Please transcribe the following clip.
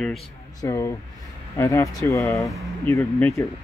So I'd have to either make it